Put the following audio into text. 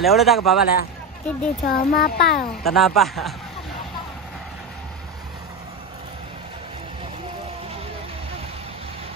လဲၤအိၣ်လၢတၢ်ကပၤဘၣ်လဲၣ်. တဒုးထီၣ်မၤပၢ်အီၤ. တနၤပၢ်.